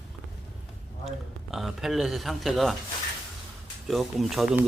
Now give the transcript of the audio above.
펠렛의 상태가 조금 저등급.